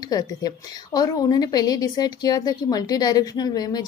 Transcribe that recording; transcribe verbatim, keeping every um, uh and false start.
करते थे। और उन्होंने पहले ही डिसाइड किया था कि मल्टी डायरेक्शनल वे में।